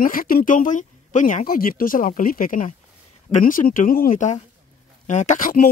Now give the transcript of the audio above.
Nó khác chôm chôm với nhãn. Có dịp tôi sẽ làm clip về cái này. Đỉnh sinh trưởng của người ta, các hormone.